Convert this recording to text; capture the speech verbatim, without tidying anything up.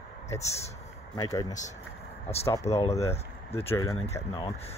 It's, my goodness, I'll stop with all of the, the drooling and getting on.